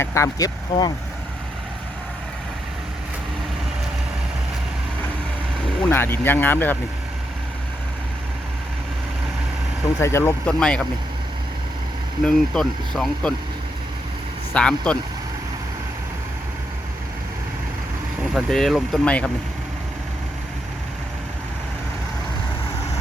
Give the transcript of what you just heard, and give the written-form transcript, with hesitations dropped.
ตามเก็บห้อง โอ้หน้าดินยางงามเลยครับนี่ สงสัยจะล้มต้นไม้ครับนี่ หนึ่งต้นสองต้น สามต้น สงสัยจะได้ล้มต้นไม้ครับนี่